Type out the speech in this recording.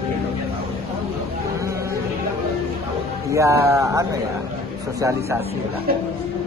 Ya, anu ya, sosialisasi lah.